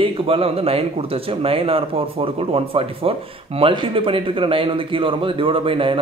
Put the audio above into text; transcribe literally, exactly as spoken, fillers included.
ஏக்கு பதிலாக வந்து நைன் கொடுத்தாச்சு. Nine r power four equal one forty four. Multiply பண்ணிட்டு இருக்கிற நைன் வந்து கீழே வரும்போது divide by nine.